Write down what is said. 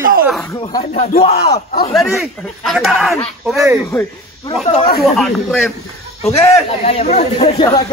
Dua. Ready? Angkat tangan. Oke. Dua, keren. Oke.